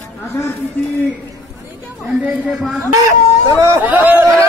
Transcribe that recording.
अगर किसी कैंडिडेट के पास।